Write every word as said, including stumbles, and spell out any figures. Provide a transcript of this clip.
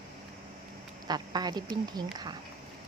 ตัดปลายริบบิ้นทิ้งค่ะ